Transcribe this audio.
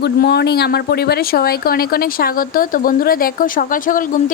Good morning, আমার পরিবারের সবাইকে অনেক অনেক স্বাগত। তো বন্ধুরা দেখো, সকাল সকাল ঘুম।